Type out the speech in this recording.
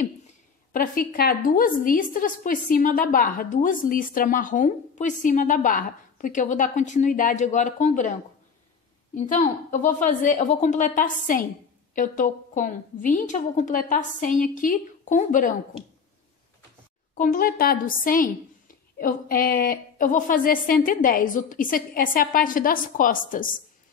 Para ficar duas listras por cima da barra, duas listras marrom por cima da barra, porque eu vou dar continuidade agora com o branco. Então, eu vou completar 100. Eu tô com 20, eu vou completar 100 aqui com o branco. Completado 100, eu vou fazer 110. Essa é a parte das costas.